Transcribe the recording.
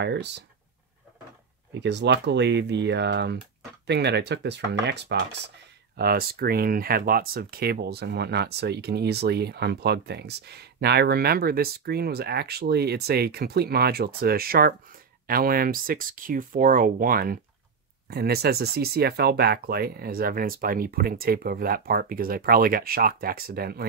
Wires, because luckily the thing that I took this from, the Xbox screen, had lots of cables and whatnot, so you can easily unplug things. Now I remember this screen was actually, it's a complete module. It's a Sharp LM6Q401, and this has a CCFL backlight, as evidenced by me putting tape over that part because I probably got shocked accidentally.